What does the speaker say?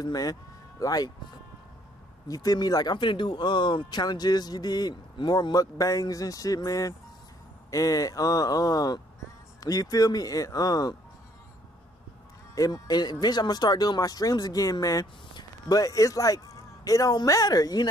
Man. Like, you feel me? Like, I'm finna do challenges, you did more mukbangs and shit, man. And you feel me? And eventually I'm gonna start doing my streams again, man. But it's like, it don't matter, you know.